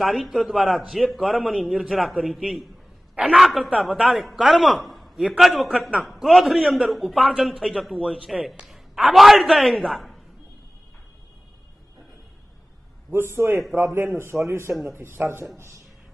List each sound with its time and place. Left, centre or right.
0.0 s a man's voice: centre
13.1 s speech: right